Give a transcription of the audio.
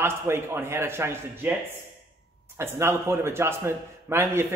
Last week on how to change the jets. That's another point of adjustment, mainly.